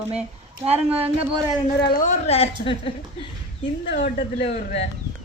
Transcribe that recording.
பாருங்க எங்கே போகிறாரு, இன்னொரு ஆள் ஓடுறாரு, இந்த ஓட்டத்தில் ஓடுறார்.